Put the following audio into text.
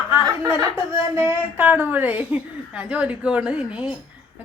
ഇന്നലെ ഇട്ടത് തന്നെ കാണുമ്പോഴേ ഞാൻ ജോലിക്ക് പോണ്. ഇനി.